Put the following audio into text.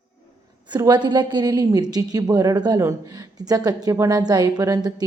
सुरुवातीला केलेली मिरचीची भरड घालून तिचा कच्चेपणा जाईपर्यंत.